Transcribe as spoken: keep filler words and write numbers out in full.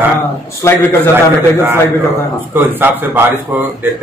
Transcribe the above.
Slide भी कर जाता है, मटेरियल स्लाइड भी करता है। उसको हिसाब से बारिश को देखते।